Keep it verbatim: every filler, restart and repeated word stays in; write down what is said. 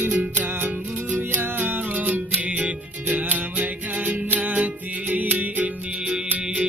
Cintamu ya Rabbi, damaikan hati ini.